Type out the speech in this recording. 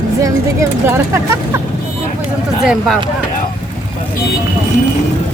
Jam থেকে উদ্ধার পর্যন্ত জ্যাম।